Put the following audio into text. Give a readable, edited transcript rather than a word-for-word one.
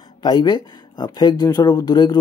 ପାଇବେ। ଫେକ୍ ଜିନିଷରୁ ଦୂରେଇକି।